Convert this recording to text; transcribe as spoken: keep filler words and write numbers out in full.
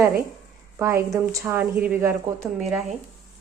अरे पहा, एकदम छान हिरवीगार कोथिंबीर आहे.